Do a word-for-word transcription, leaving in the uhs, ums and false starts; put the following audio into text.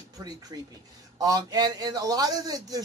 Pretty creepy. Um, and, and a lot of the, the